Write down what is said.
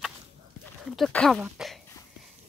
Burada kavak.